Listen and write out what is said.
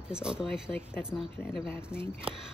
Although I feel like that's not gonna end up happening.